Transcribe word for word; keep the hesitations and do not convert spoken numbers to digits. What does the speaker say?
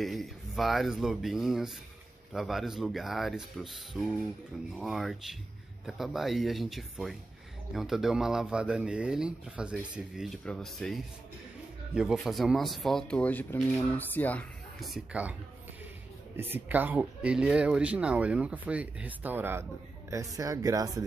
Vários lobinhos para vários lugares, pro sul, pro norte, até pra Bahia a gente foi. Então eu dei uma lavada nele para fazer esse vídeo para vocês. E eu vou fazer umas fotos hoje para mim anunciar esse carro. Esse carro, ele é original, ele nunca foi restaurado. Essa é a graça.